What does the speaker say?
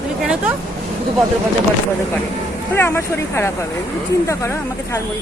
তুমি কেন তো শুধু বদর বদর বদর বদর করে, বলে আমার শরীর খারাপ হবে। তুমি চিন্তা করো, আমাকে ঝালমুড়ি।